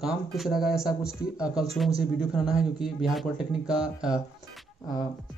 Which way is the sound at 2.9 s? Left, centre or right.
Centre.